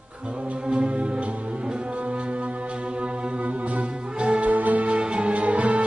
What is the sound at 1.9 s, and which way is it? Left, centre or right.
Music, right.